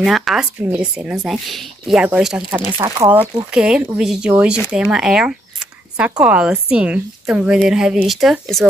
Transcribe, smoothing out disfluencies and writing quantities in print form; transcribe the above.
As primeiras cenas, né? E agora estou aqui com a minha sacola, porque o vídeo de hoje, o tema é sacola, sim. Estamos vendendo revista. Eu sou